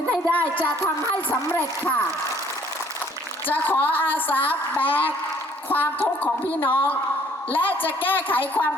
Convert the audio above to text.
ให้ได้จะทำให้สำเร็จค่ะ จะขออาสาแบกความทุกข์ของพี่น้อง และจะแก้ไขความ